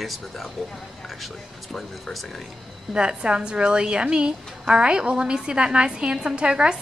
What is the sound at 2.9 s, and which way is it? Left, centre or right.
A woman's voice, right.